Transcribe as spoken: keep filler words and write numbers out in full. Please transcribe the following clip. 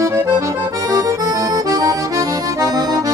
(no speech)